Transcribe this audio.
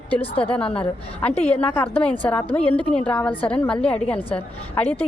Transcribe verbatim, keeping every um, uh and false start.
తెలుస్తుంది అని అన్నారు. అంటే ఏ- నాకు అర్థమైంది సార్. అర్థమై ఎందుకు నేను రావాలి సార్ అని మళ్ళీ అడిగాను సార్. అడిగితే.